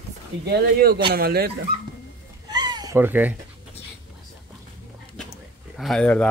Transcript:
¿Y qué le ayudo con la maleta? ¿Por qué? Ah, de verdad.